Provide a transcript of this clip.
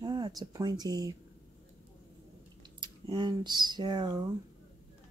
Oh, it's a pointy. And so.